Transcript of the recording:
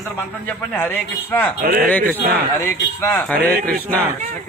అందరు మంత్రం చెప్పండి. హరే కృష్ణ హరే కృష్ణ హరే కృష్ణ హరే కృష్ణ. కృష్ణ.